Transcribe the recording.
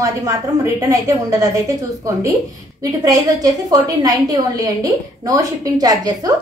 అది మాత్రం రిటర్న్ అయితే ఉండదు, అదైతే చూసుకోండి. వీటి ప్రైస్ వచ్చేసి 1490 ఓన్లీ అండి, no shipping charges.